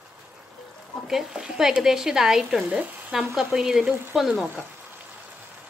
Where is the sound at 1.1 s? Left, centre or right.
Centre.